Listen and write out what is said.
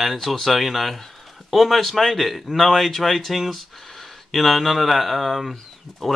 And it's also, you know, almost made it. No age ratings, you know, none of that, all